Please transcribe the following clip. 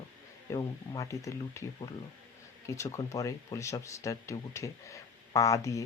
এবং মাটিতে লুটিয়ে পড়ল। কিছুক্ষণ পরে পুলিশ অফিসারটি উঠে পা দিয়ে।